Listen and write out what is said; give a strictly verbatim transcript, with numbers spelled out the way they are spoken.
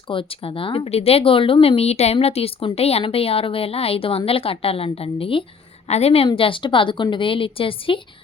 తీసుకోవచ్చు కదా. ఇప్పుడు ఇదే గోల్డ్ మేము ఈ టైంలో తీసుకుంటే ఎనభై ఆరు వేల ఐదు వందలు కట్టాలంటండి. అదే మేము జస్ట్ పదకొండు వేలు ఇచ్చేసి.